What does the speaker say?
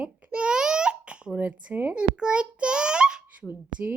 মেঘ করেছে। করেছে। সূর্যি।